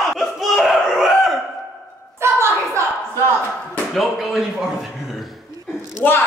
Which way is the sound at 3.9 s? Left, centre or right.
Centre.